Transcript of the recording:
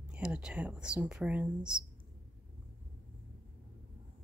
Had a chat with some friends.